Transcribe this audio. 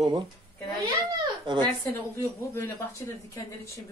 Oğlum. Genelde Evet. her sene oluyor bu. Böyle bahçeleri dikenler için.